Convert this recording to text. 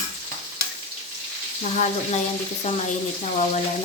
Nahalo na yan dito sa mainit, nawawala na.